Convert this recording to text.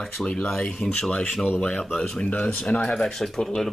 Actually lay insulation all the way up those windows, and I have actually put a little